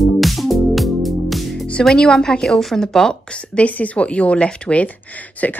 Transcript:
So when you unpack it all from the box, this is what you're left with. So it